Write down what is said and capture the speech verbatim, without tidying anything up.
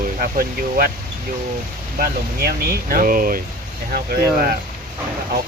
ว่าเพิ่นอยู่วัดอยู่บ้านหลวงแง้วนี้เนาะ โดย แต่เฮาก็เลยว่า เอา